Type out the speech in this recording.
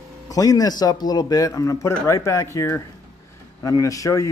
Clean this up a little bit. I'm gonna put it right back here, and I'm gonna show you